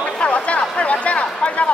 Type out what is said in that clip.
팔 왔잖아, 팔 왔잖아, 팔 잡아.